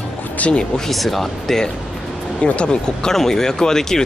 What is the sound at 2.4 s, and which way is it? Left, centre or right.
Speech, left.